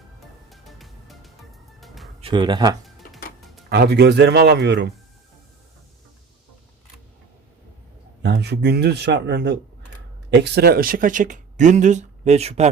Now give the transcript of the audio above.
Şöyle ha. Abi gözlerimi alamıyorum. Yani şu gündüz şartlarında ekstra ışık açık, gündüz ve şu.